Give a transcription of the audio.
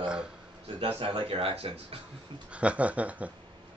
So Dustin, I like your accents.